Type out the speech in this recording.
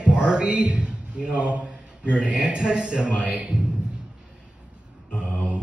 Barbie, you know, you're an anti-Semite.